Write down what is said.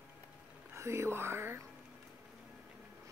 Who you are.